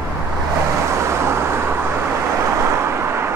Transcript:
(no speech)